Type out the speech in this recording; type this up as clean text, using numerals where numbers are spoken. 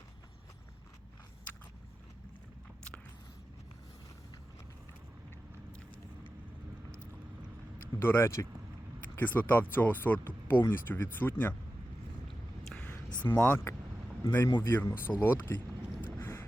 До речі, кислота в цього сорту повністю відсутня. Смак неймовірно солодкий.